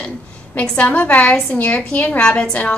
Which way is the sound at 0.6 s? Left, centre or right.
Left.